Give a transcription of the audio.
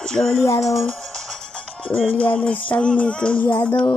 Goleado. Goleado, está muy goleado.